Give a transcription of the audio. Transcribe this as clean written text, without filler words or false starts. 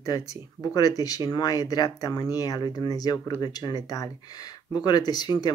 Bucură-te și înmoaie dreapta mâniei a lui Dumnezeu cu rugăciunile tale. Bucură-te, Sfinte.